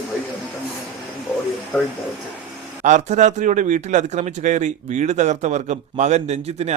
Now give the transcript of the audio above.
അർദ്ധരാത്രിയോടെ വീട്ടിൽ അതിക്രമിച്ചു കയറി വീട് തകർത്തവർക്കും മകൻ രഞ്ജിത്തിനെ